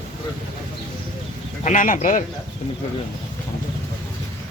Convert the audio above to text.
అన్న, అన్న, బ్రదర్.